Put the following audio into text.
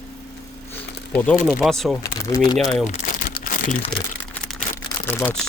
Podobno Waso wymieniają filtry. Zobaczcie.